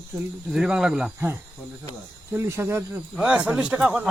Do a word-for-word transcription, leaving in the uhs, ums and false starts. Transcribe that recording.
জুড়ি বাংলাগুলা। হ্যাঁ, চল্লিশ হাজার। চল্লিশ টাকা।